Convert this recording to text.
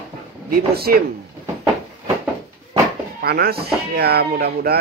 Di musim panas ya, mudah-mudahan.